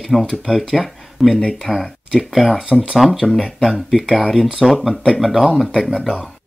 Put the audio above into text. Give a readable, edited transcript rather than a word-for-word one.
ក្នុងសៀវភៅចាស់មានន័យថាជាការសន្សំចំណេះដឹងពីការរៀនសូត្របន្តិចម្ដងបន្តិចម្ដង។